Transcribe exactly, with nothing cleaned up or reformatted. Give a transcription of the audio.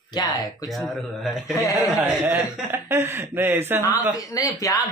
क्या है कुछ? प्यार हुआ है। नहीं, ऐसा हाँ, नहीं प्यार।